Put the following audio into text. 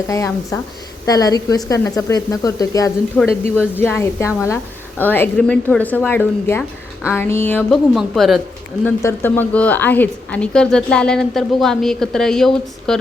आहे आमचा, त्याला रिक्वेस्ट करण्याचा प्रयत्न करतो की अजून थोडे दिवस जे आहे ते आम्हाला ॲग्रीमेंट थोडंसं वाढवून घ्या आणि बघू मग परत नंतर तर मग आहेच. आणि कर्जतला आल्यानंतर बघू आम्ही एकत्र येऊच.